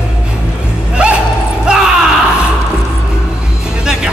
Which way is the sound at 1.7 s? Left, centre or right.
Centre.